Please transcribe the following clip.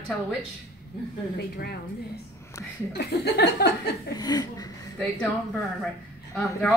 Tell a witch? They drown. They don't burn, right? They're